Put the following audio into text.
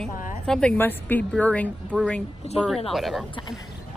Something must be brewing, brewing, brewing, whatever. Long time.